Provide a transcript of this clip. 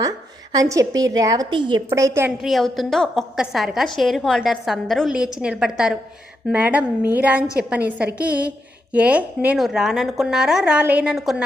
అని చెప్పి రేవతి ఎప్పుడైతే ఎంట్రీ అవుతుందో ఒక్కసారిగా షేర్ హోల్డర్స్ అందరూ లేచి నిలబడతారు. మేడం మీరా అని చెప్పనేసరికి, ఏ నేను రాననుకున్నారా రాలేననుకున్నారా?